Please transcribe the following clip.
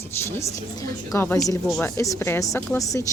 6. Кава зі Львова еспресо класична.